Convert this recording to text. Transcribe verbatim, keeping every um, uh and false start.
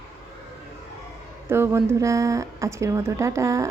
তো বন্ধুরা, আজকের মতো টাটা।